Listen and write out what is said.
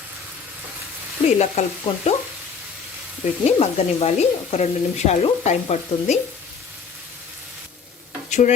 ఇప్పుడు ఇలా కలుపుకుంటూ వీటిని మగ్గనివ్వాలి. ఒక 2 నిమిషాలు టైం పడుతుంది. చూడండి.